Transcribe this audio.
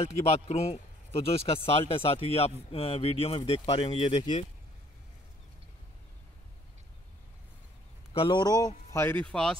की बात करूं तो जो इसका साल्ट है साथियों, ये आप वीडियो में भी देख पा रहे होंगे, ये देखिए क्लोरोपाइरीफास।